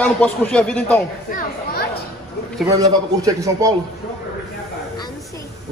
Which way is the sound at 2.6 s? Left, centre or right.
Centre.